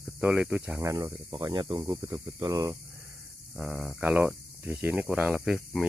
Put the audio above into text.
Betul itu jangan lur, pokoknya tunggu betul-betul. Kalau di sini kurang lebih.